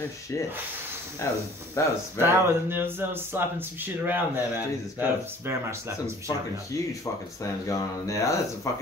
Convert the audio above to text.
Oh shit. That was very. That was slapping some shit around there, man. That Jesus Christ. was very much slapping some shit Some fucking around. huge fucking slams going on there. That's some fucking.